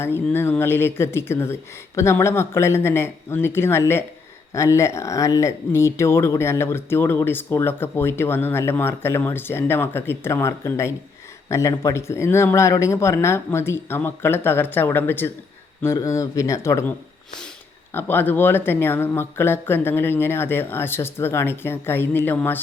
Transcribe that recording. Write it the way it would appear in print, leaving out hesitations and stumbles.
ഇന്ന് നിങ്ങളിലേക്ക് എത്തിക്കുന്നത്. ഇപ്പോൾ നമ്മളെ മക്കളെല്ലാം തന്നെ ഒന്നിക്കിൽ നല്ല നല്ല നല്ല നീറ്റോടുകൂടി നല്ല വൃത്തിയോടുകൂടി സ്കൂളിലൊക്കെ പോയിട്ട് വന്ന് നല്ല മാർക്കെല്ലാം മേടിച്ച്, എന്റെ മക്കൾക്ക് ഇത്ര മാർക്കുണ്ടായിന്, നല്ലോണം പഠിക്കും എന്ന് നമ്മൾ ആരോടെങ്കിലും പറഞ്ഞാൽ മതി, ആ മക്കളെ തകർച്ച അവിടം വെച്ച് പിന്നെ തുടങ്ങും. അപ്പോൾ അതുപോലെ തന്നെയാണ് മക്കളൊക്കെ എന്തെങ്കിലും ഇങ്ങനെ അതേ അസ്വസ്ഥത കാണിക്കാൻ കഴിയുന്നില്ല ഉമ്മ.